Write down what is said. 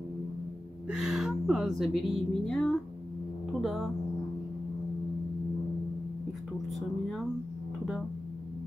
Забери меня туда. И в Турцию меня туда.